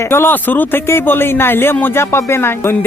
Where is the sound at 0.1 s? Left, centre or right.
Left.